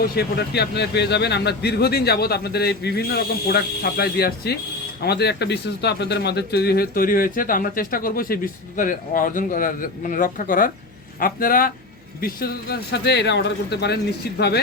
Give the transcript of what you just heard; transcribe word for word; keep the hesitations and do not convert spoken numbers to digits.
সেই প্রোডাক্টটি আপনারা পেয়ে যাবেন। আমরা দীর্ঘদিন যাবত আপনাদের এই বিভিন্ন রকম প্রোডাক্ট সাপ্লাই দিয়ে আসছি। আমাদের একটা বিশ্বস্ততা আপনাদের মাঝে তৈরি হয়ে- তৈরি হয়েছে। তো আমরা চেষ্টা করব সেই বিশ্বস্ততা অর্জন করার, মানে রক্ষা করার। আপনারা বিশ্বস্ততার সাথে এটা অর্ডার করতে পারেন নিশ্চিতভাবে।